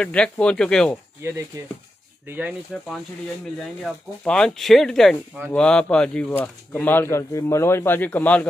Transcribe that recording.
Direct पहुंच चुके हो। ये देखिए डिजाइन, इसमें 5-6 डिजाइन मिल जाएंगे आपको। 5-6 डिजाइन, वाह पाजी वाह, कमाल कर दी मनोज पाजी, कमाल।